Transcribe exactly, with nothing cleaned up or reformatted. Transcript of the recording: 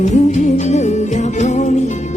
You know got me.